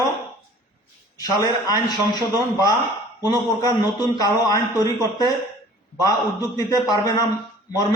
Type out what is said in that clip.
সালের আইন সংশোধন বা কোনো প্রকার নতুন কালো আইন তৈরি করতে বা উদ্যোগ নিতে পারবে না মর্মে।